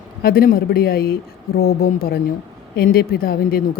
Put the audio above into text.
അതിന് മറുപടിയായി റോബോം പറഞ്ഞു, എന്റെ പിതാവിന്റെ നുകം.